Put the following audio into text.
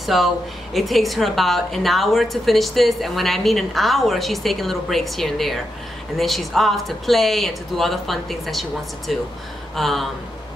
So it takes her about an hour to finish this, and when I mean an hour, she's taking little breaks here and there. And then she's off to play and to do all the fun things that she wants to do.